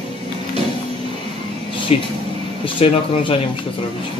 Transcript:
Shit. Jeszcze jedno okrążenie muszę zrobić.